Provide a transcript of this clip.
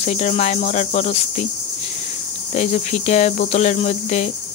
এটার মায় মরার পরস্তি। তো এই যে ফিটে বোতলের মধ্যে।